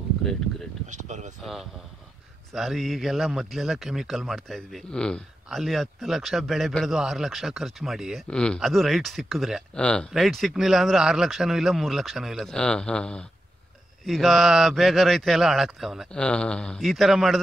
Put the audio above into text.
Great great. ಅಷ್ಟು ಭರವಸೆ sir. ಈಗೆಲ್ಲ ಮೊದಲೆಲ್ಲ ಕೆಮಿಕಲ್ ಮಾಡ್ತಾ ಇದ್ವಿ. ಅಲ್ಲಿ 10 ಲಕ್ಷ ಬೆಳೆ ಬೆಳೆದು 6 ಲಕ್ಷ ಖರ್ಚು ಮಾಡಿ ಅದು ರೈಟ್ ಸಿಕ್ಕಿದ್ರೆ, ರೈಟ್ ಸಿಕ್ನಿಲ್ಲ ಅಂದ್ರೆ 6 ಲಕ್ಷನೂ ಇಲ್ಲ 3 ಲಕ್ಷನೂ ಇಲ್ಲ ಸರ್. ಈಗ ಬೇಗ ರೈತ ಎಲ್ಲ ಹಾಳಾಗ್ತಾವನೆ. ಈ ತರ ಮಾಡಿದ್ರೆ.